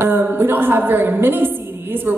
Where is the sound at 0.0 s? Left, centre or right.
Right.